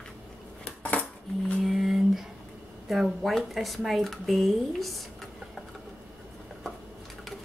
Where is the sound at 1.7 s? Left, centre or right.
Centre.